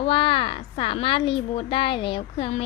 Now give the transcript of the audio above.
ว่าสามารถ reboot ได้แล้วเครื่องไม่